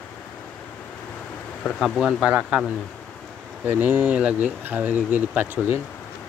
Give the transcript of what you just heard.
Perkampungan Parakam ini. Ini lagi dipaculin.